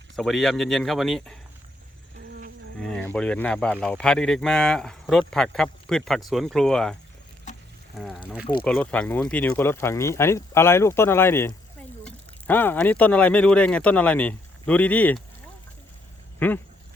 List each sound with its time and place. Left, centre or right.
0.2 s speech: centre
2.1 s a sound: right
2.7 s speech: centre
7.9 s speech: centre
16.4 s speech: centre